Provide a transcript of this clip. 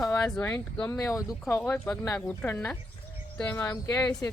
દુખાવા, જોઈન્ટ ગમે એવો દુખાવો હોય પગના ઘૂંટણના, તો એમાં એમ કહેવાય છે.